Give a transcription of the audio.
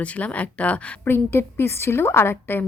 করেছিলাম, একটা printed piece ছিল আর একটা।